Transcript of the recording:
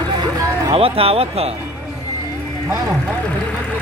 आवत है, आवत है।